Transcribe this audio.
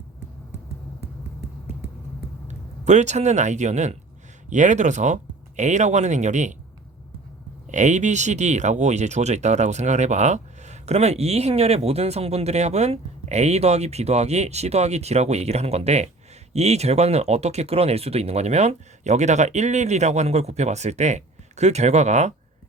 을 찾는 아이디어는 예를 들어서 A라고 하는 행렬이 A, B, C, D라고 이제 주어져 있다라고 생각을 해봐. 그러면 이 행렬의 모든 성분들의 합은 A 더하기 B 더하기 C 더하기 D라고 얘기를 하는 건데 이 결과는 어떻게 끌어낼 수도 있는 거냐면 여기다가 1, 1이라고 하는 걸 곱해봤을 때 그 결과가